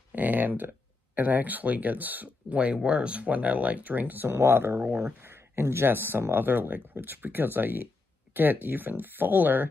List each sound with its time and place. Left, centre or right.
0.1 s speech: right
4.4 s speech: right
4.8 s speech: right
5.2 s speech: right